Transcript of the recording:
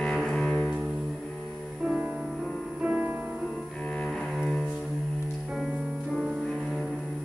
(no speech)